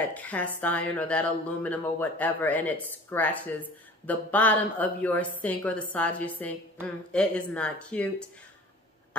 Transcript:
Cast iron or that aluminum or whatever, and it scratches the bottom of your sink or the side of your sink. It is not cute.